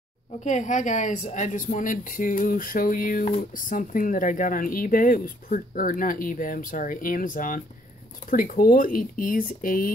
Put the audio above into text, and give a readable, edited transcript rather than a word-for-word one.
Okay, hi guys. I just wanted to show you something that I got on eBay. It was pretty, or not eBay, I'm sorry, Amazon. It's pretty cool. It is a